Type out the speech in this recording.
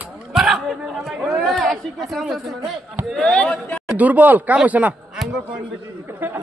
দুর্বল, কাম হইছে না।